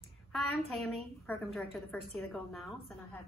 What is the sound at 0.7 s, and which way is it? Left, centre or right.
A woman's voice, centre.